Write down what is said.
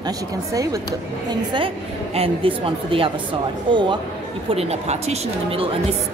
as you can see with the things there, and this one for the other side. Or you put in a partition in the middle and this